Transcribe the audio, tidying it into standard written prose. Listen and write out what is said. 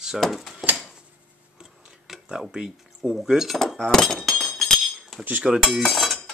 So that will be all good. I've just got to do